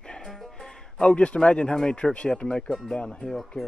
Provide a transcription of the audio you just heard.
Oh, just imagine how many trips you have to make up and down the hill.